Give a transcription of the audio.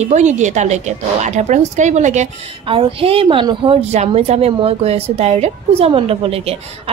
নিবই নিদিয়ে তালৈকে, তো আধাৰ পৰা খোজকাঢ়িব লাগে। আৰু সেই মানুহৰ জামে জামে মই গৈ আছোঁ ডাইৰেক্ট পূজা মণ্ডপলৈকে।